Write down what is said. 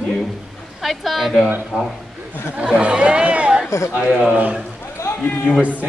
You. Hi, Tom. And hi. And you were